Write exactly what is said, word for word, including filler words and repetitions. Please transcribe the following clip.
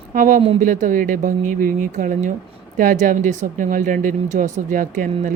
അവ മുമ്പിലത്തവയുടെ ഭംഗി വിഴുങ്ങിക്കളഞ്ഞു. രാജാവിന്റെ സ്വപ്നങ്ങൾ രണ്ടിനും ജോസഫ് വ്യാഖ്യാനം നൽകി.